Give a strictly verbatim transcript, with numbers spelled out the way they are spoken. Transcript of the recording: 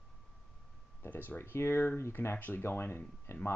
That is right here. You can actually go in and, and modify.